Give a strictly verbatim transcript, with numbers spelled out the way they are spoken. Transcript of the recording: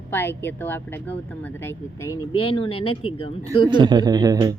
પપ્પાએ કે તો આપણે ગૌતમ જ રાખ્યું, તો એની બેનુંને નથી ગમતું.